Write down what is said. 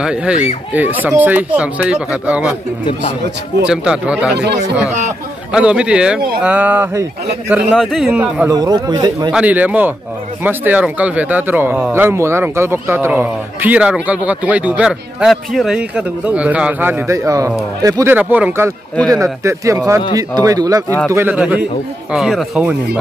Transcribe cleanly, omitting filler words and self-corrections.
Hei samsei pakhat a awm a, chemtat rawt a ni. A nuam i ti em? A hei ka rinai daihin a lo ropui daih mai. Ani leh maw? Maste a rawn kal ve ta tiraw, Lalmuana a rawn kal bawk ta tiraw, Phira a rawn kal bawk a, tungai duh ber? A phira hi ka duh deuh ber. Kha kha ni daih. E Pu Dena pawh a rawn kal, Pu Dena tiam khan phi tungai duh la, in tungai la duh ber? Phira tho a ni mai.